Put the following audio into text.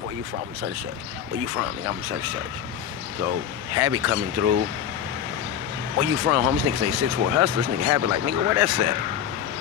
Where you from? Such and such. Where you from? Nigga, I'm such and such. So, Habit coming through. Where you from, homie? This nigga say 6'4" Hustlers. Nigga Habit like, nigga, where that's at?